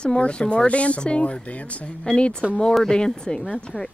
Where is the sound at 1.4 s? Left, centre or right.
Left.